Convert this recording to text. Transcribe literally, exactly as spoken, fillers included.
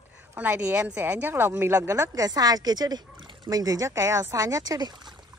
Hôm nay thì em sẽ nhấc là mình lần cái lớp cái xa kia trước đi. Mình thử nhấc cái xa nhất trước đi.